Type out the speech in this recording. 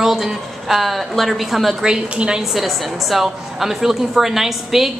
And let her become a great canine citizen. So if you're looking for a nice big